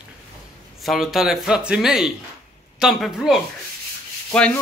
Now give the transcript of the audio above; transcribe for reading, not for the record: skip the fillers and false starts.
Salutare, frații mei! Dăm pe vlog! Cu ai.